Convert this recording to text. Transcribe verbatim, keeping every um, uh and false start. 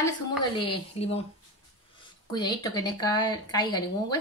Zumo de limón. Cuidadito que no caiga ningún hueso.